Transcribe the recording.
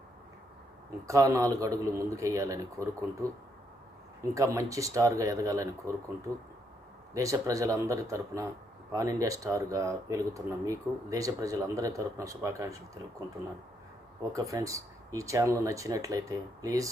ఇంకా నాలుగు అడుగులు ముందుకెయ్యాలని కోరుకుంటూ, ఇంకా మంచి స్టార్గా ఎదగాలని కోరుకుంటూ, దేశ ప్రజలందరి తరపున పాన్ ఇండియా స్టార్గా వెలుగుతున్న మీకు దేశ ప్రజలందరి తరపున శుభాకాంక్షలు తెలుపుకుంటున్నాను. ఓకే ఫ్రెండ్స్, ఈ ఛానల్ నచ్చినట్లయితే ప్లీజ్.